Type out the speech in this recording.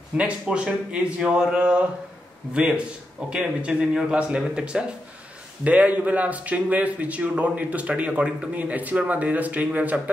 Next portion is your waves, okay, which is in your class 11th itself. There you will have string waves, which you don't need to study according to me. In HC Verma there is a string wave chapter.